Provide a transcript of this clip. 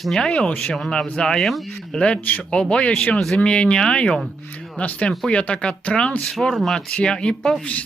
Się nawzajem, lecz oboje się zmieniają. Następuje taka transformacja i